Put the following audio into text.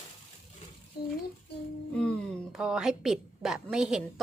อีกนิดนึง พอให้ปิดแบบไม่เห็น